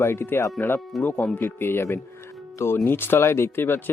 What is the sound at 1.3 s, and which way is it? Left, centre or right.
Speech, left.